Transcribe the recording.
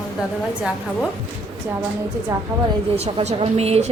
দাদাভাই চা খাবো, চা বানিয়েছে, চা খাবার। এই যে সকাল সকাল মেয়ে এসে।